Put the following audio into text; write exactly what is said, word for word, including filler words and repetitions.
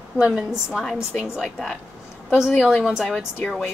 Lemons, limes, things like that. Those are the only ones I would steer away.